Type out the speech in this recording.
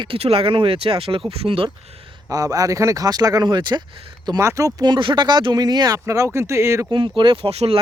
কিছু লাগানো হয়েছে, আসলে খুব সুন্দর। আর এখানে ঘাস লাগানো হয়েছে। তো মাত্র 1500 টাকা জমি নিয়ে আপনারাও কিন্তু এরকম করে ফসল।